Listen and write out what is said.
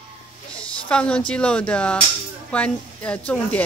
放松肌肉的重点。